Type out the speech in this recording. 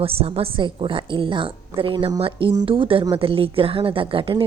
ಸಮಸ್ಯೆ ಕೂಡ ಇಲ್ಲ. ಆದರೆ ನಮ್ಮ ಹಿಂದೂ ಧರ್ಮದಲ್ಲಿ ಗ್ರಹಣದ ಘಟನೆ.